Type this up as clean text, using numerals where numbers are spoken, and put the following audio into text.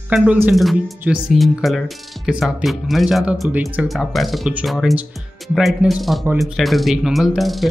Control centre भी जो same colour के साथ देखने को मिल जाता। तो देख सकते हैं आपको ऐसा कुछ ऑरेंज ब्राइटनेस और वॉल्यूम स्लाइडर देखने को मिलता है। फिर।